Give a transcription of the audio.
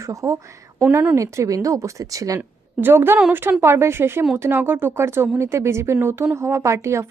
সহ অন্যান্য নেতৃবৃন্দ উপস্থিত ছিলেন। যোগদান অনুষ্ঠান পর্বের শেষে মতিনগর টুক্কার চৌমুহনীতে বিজেপির নতুন হওয়া পার্টি।